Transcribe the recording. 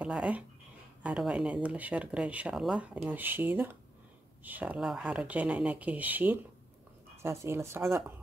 Aan rabaa inaan idinla share gareeyo insha Allah, inaan shiido insha Allah. Waxaan rajeynaa inaad ka heshiin. Saas iila socda.